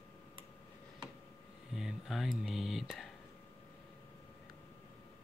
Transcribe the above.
And I need